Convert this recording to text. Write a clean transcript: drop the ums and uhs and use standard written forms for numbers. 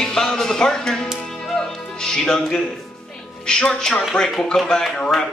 Bow to the partner. She done good. Short, short break. We'll come back and wrap.